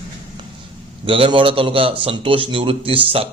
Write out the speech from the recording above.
Gaganbawada तालुका Santosh निवृत्ती.